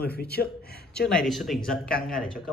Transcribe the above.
Phía trước. Chiếc này thì Sơn Tỉnh giật căng ra để cho các.